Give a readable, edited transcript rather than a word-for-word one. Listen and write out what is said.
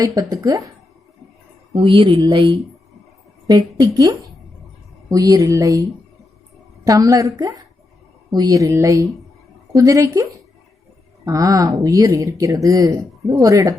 துடைப்பத்துக்கு உயிர் இல்லை, பெட்டிக்கு உயிர் இல்லை, டம்ளருக்கு உயிர் இல்லை, குதிரைக்கு உயிர் இருக்கிறது. இது ஒரு.